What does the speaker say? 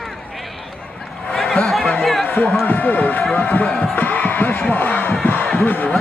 Backed by more than 400 stores throughout the West, Fresh Live, doing the right.